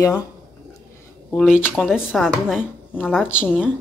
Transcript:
Ó, o leite condensado, né? Uma latinha.